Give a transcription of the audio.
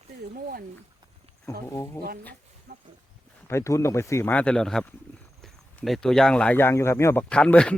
ซื้อม่วน โอ้โห ตอนมาปลูก ไพฑูรย์ต้องไปซื้อมาแต่แล้วนะครับ ได้ตัวอย่างหลายอย่างอยู่ครับมีว่าบักทันเบิ่ง